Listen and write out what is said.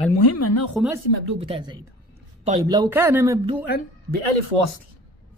المهم أنه خماسي مبدوء بتاء زائدة. طيب لو كان مبدوءا بألف وصل.